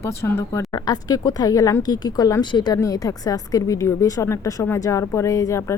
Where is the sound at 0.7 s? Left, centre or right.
Left.